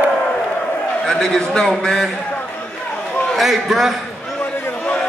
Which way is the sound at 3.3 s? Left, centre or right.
Centre.